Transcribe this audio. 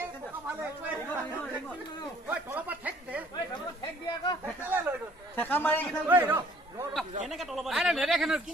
ঠেকা মাৰি। কেনেকে তলৰ পৰা?